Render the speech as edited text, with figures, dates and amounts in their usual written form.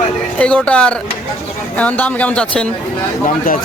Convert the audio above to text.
এই গরুটার এখন দাম কেমন চাচ্ছেন? দাম।